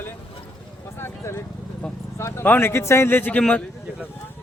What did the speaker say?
पाहुणे, किती सांगितली याची किंमत?